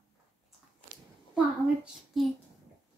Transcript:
Палочки.